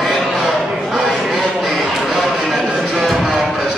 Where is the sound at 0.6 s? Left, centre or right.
Centre.